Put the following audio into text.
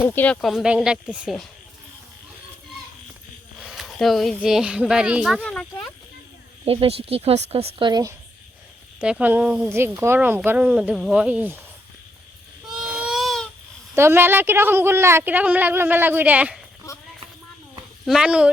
কিরকম ব্যাং ডাকতেছে। তো ওই যে বাড়ি এই পাশে কি খসখস করে। তো এখন যে গরম, গরমের মধ্যে ভয়। তো মেলা কিরকম ঘুরলা, কিরকম লাগলো মেলা ঘুরে? মানুষ।